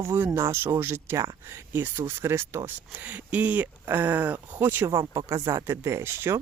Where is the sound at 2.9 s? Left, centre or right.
Right.